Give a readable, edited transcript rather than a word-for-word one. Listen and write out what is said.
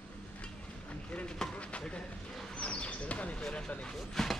తెలుసా నీ పేరేంటో నీకు?